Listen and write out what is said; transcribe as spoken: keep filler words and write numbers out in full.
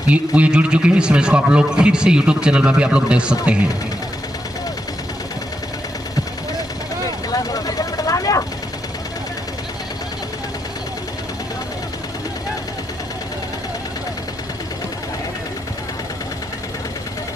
ये, ये जुड़ चुके हैं। इस मैच को आप लोग फिर से यूट्यूब चैनल में भी आप लोग देख सकते हैं।